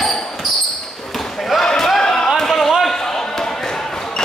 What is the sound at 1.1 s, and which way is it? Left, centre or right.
Basketball bounce, centre.